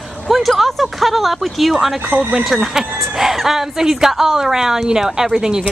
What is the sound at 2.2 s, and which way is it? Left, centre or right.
Speech, right.